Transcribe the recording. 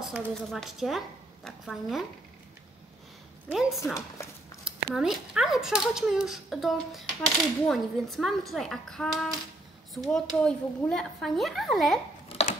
Sobie zobaczcie, tak fajnie. Więc no, mamy, ale przechodźmy już do naszej błoni, więc mamy tutaj AK, złoto i w ogóle fajnie, ale